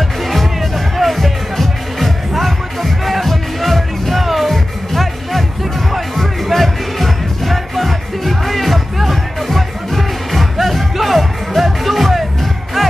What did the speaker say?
TV in the building. I'm with the family, you already know. X96.3, baby. J-Bond TV in the building, the place to be. Let's go. Let's do it.